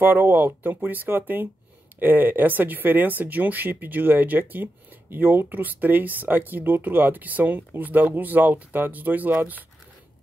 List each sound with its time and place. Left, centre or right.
0.0 s speech: right